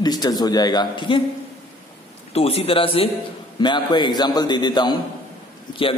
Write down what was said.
Distance हो जाएगा। ठीक है, तो उसी तरह से मैं आपको एक एग्जांपल दे देता हूं कि।